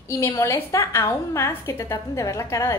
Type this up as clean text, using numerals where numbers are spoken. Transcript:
Y me molesta aún más que te traten de ver la cara de